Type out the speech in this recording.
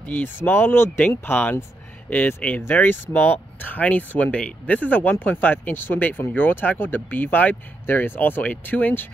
The small little dink ponds is a very small, tiny swim bait. This is a 1.5 inch swim bait from Euro Tackle, the B-Vibe. There is also a 2 inch.